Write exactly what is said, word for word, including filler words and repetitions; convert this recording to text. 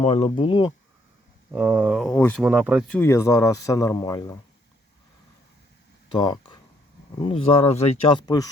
Нормально було. Е, Ось вона працює, зараз все нормально. Так. Ну, зараз вже й час пройшов.